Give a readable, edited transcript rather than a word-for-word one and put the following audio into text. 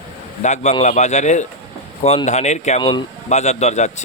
ডাকবাংলা বাজারে কোন ধানের কেমন বাজার দর যাচ্ছে।